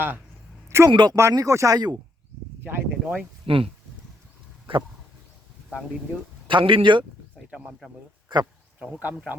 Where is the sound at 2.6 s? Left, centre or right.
Right.